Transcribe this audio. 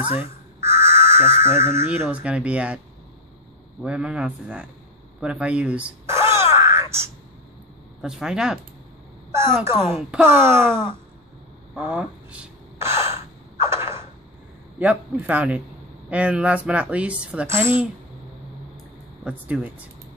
Guess where the needle's gonna be at? Where my mouse is at. What if I use? Punch! Let's find out. Falcon Punch! Yep, we found it. And last but not least, for the penny, let's do it.